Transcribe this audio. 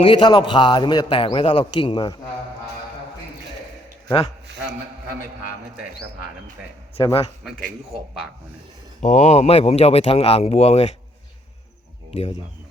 นี้ถ้าเราผ่าเนี่ยมันจะแตกไหมถ้าเรากิ้งมา ถ้าผ่าถ้ากิ้งแตก ฮะ ถ้าไม่ผ่าไม่แตกถ้าผ่าแล้วมันแตก ใช่ไหม มันแข็งอยู่ขอบปากมันนะ อ๋อไม่ผมจะเอาไปทางอ่างบัวไง เดี๋ยว